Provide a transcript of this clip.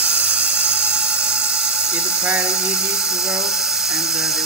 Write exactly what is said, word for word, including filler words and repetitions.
It's quite easy to weld and the.